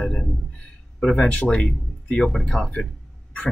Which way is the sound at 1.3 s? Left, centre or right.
Centre.